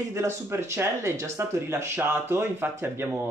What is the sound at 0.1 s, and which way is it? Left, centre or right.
Speech, right.